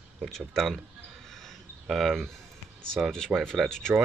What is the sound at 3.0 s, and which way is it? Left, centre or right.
Speech, centre.